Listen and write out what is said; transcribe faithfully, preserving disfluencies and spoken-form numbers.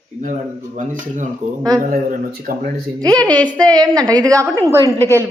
కింద ఇవన్నీ తిరిగినాం అనుకో, ముందర ఎవరైనా వచ్చి కంప్లైంట్ చేసి ఏం ఇస్తే ఏందంట, ఇది కాకుండా ఇంకో ఇంట్లోకి వెళ్ళి.